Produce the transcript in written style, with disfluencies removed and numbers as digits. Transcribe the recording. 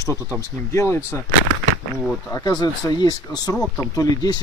Что-то там с ним делается. Вот. Оказывается, есть срок, там то ли 10,